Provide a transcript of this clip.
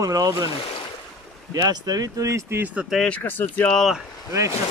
Robljeni. Jeste vi turisti isto teška socijala, veća.